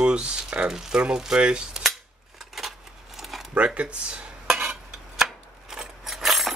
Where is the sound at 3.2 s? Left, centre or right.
Centre.